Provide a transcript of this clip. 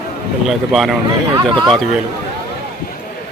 పిల్లలు అయితే బాగానే ఉన్నాయి. జత 25,000.